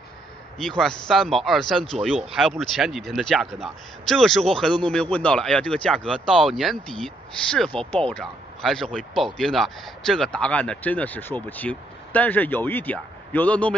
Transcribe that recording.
1块3毛23左右，还不如前几天的价格呢。这个时候，很多农民问到了，哎呀，这个价格到年底是否暴涨，还是会暴跌呢？这个答案呢，真的是说不清。但是有一点，有的农民。